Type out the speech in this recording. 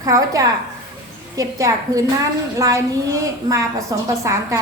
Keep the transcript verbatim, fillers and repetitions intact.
เขาจะ เก็บจากผืนนั้นลายนี้มาผสมผสานกัน